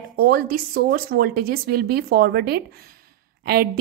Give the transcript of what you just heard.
All the source voltages will be forwarded at